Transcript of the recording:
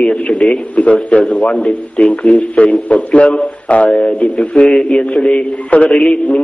Yesterday, because there's one death increase in Puttalam, day before yesterday. For the relief.